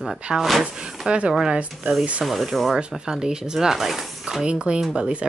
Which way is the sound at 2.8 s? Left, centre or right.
Centre.